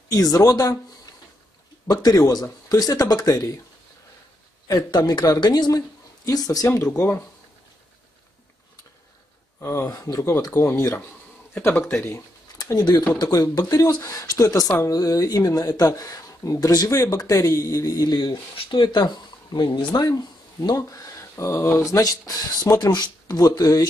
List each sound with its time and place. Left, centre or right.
0.1 s speech: left
1.9 s speech: left
4.6 s a man's voice: left
5.7 s speech: left
9.6 s speech: left
9.8 s speech: left
10.5 s speech: left
13.2 s speech: left
20.0 s speech: left
21.8 s speech: left